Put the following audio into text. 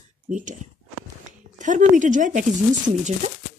Thermometer जो है that is used to measure the